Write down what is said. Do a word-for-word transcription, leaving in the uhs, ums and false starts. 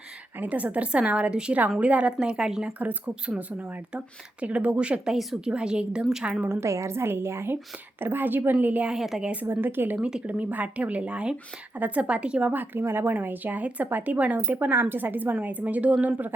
आणि तसं तर सणावारा दिवशी रांगोळी दारात नाही काढली ना, खरंच खूप सुनं सुनं वाटतं. तिकडे बघू शकता ही सुकी भाजी एकदम छान म्हणून तयार झालेली आहे. तर भाजी बनलेली आहे. आता गॅस बंद केलं मी, तिकडे मी भात ठेवलेला आहे. आता चपाती किंवा भाकरी मला बनवायची आहे. चपाती बनवते पण आमच्यासाठीच बनवायचं, म्हणजे दोन दोन प्रकार.